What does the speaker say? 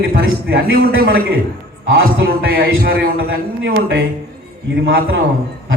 పరిస్థితి. అన్నీ ఉంటాయి మనకి, ఆస్తులు ఉంటాయి, ఐశ్వర్యం ఉంటుంది, అన్నీ ఉంటాయి. ఇది మాత్రం.